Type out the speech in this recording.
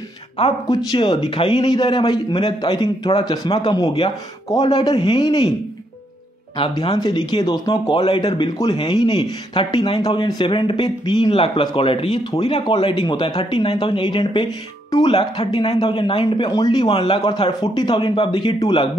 आप कुछ दिखाई ही नहीं दे रहे हैं भाई, मैंने I think थोड़ा चश्मा कम हो गया, कॉल राइटर है ही नहीं। आप ध्यान से देखिए दोस्तों, कॉल राइटर बिल्कुल है ही नहीं। 39,700 पे 3 लाख plus call writer, ये थोड़ी ना कॉल राइटिंग होता है। 39,800 पे 2 लाख, 39,900 पे ओनली 1 लाख और 40,000 पे आप देखिए 2 लाख।